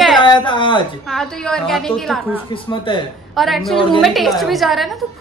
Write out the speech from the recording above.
आया था आज। हाँ तो ये ऑर्गेनिक ही लाना। खुशकिस्मत है। और एक्चुअली मुंह में टेस्ट भी जा रहा है ना, तो।